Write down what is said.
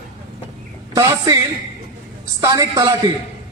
तहसील, स्थानिक तलाठी.